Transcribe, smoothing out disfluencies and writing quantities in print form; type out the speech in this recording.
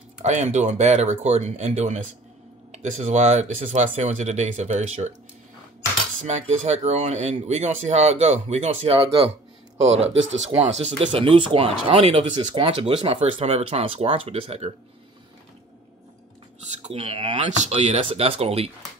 I am doing bad at recording and doing this. This is why sandwich of the days are very short. Smack this hacker on and we gonna see how it go. We gonna see how it go. Hold up. This the squanch. This is a new squanch. I don't even know if this is squanchable. This is my first time ever trying to squanch with this hacker. Squanch. Oh yeah, that's gonna leak.